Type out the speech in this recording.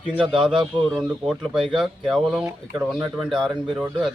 ముఖ్యంగా దాదాపు 2 కోట్ల పైగా కేవలం ఇక్కడ ఉన్నటువంటి R&B road,